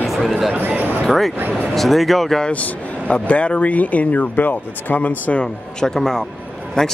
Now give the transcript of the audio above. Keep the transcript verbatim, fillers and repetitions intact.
Through the day. Great. So there you go, guys. A battery in your belt. It's coming soon. Check them out. Thanks.